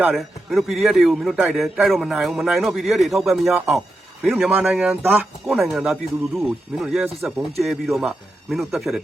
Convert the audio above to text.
တယ်မင်းတို့ PDF တွေကိုမင်းတို့တိုက်တယ်တိုက်တော့မနိုင်ဘူး။မနိုင်တော့ PDF တွေထောက်ပံ့မရအောင်မင်းတို့မြန်မာနိုင်ငံသားကိုယ့်နိုင်ငံသားပြည်သူလူထုကိုမင်းတို့ရက်ရက်စက်စက်ဗုံးကြဲပြီးတော့မှမင်းတို့သတ်ဖြတ်တယ်။